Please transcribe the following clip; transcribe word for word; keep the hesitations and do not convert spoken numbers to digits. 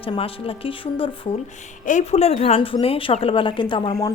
মাশাআল্লাহ কি সুন্দর ফুল। এই ফুলের ঘ্রাণ শুনে সকালবেলা কিন্তু আমার মন।